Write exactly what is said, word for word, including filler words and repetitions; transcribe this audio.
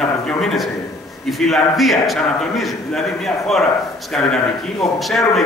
από δύο μήνες έγινε. Η Φιλανδία, ξανατονίζω, δηλαδή μια χώρα σκανδιναβική, όπου ξέρουμε.